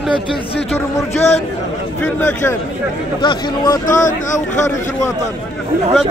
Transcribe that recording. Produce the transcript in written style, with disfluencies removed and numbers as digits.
الزيتون المرجان في المكان داخل الوطن أو خارج الوطن.